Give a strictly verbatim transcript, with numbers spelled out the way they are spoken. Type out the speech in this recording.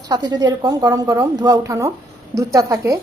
সাথে যদি এরকম গরম গরম ধোয়া উঠানো দুধ চা থাকে।